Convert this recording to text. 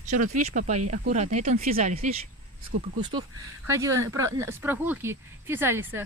Шарлотт, видишь, папайя, аккуратно. Это он физалис, видишь, сколько кустов. Ходила с прогулки физалиса.